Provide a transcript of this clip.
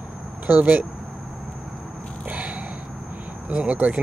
Curve it. Doesn't look like